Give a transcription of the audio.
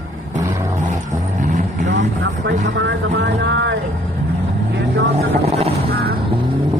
จอมขับไปสบายสบายเลย เกียร์จอมนะครับ